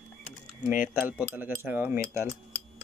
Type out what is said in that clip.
Metal po talaga siya, oh, metal.